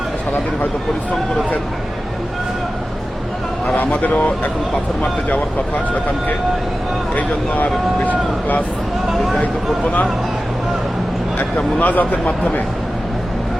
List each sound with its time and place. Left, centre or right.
3.8 s speech: left
7.2 s speech: left
9.1 s speech: centre
9.4 s speech: left
11.3 s speech: left